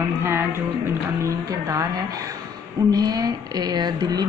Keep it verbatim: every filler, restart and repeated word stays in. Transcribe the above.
हैं, जो इनका मेन किरदार है, उन्हें दिल्ली।